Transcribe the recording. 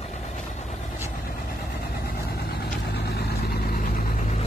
(no speech)